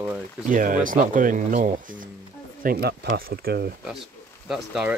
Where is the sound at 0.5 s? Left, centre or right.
Right.